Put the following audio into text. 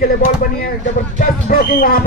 के लिए बॉल बनी है, जबरदस्त ब्लॉकिंग वहां।